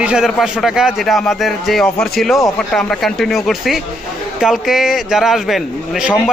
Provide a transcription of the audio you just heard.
30,500 টাকা, যেটা আমাদের যে অফার ছিল, অফারটা আমরা কন্টিনিউ করছি। কালকে যারা আসবেন, মানে সোমবার।